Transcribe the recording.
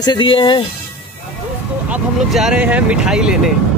से दिए हैं। दोस्तों अब हम लोग जा रहे हैं मिठाई लेने।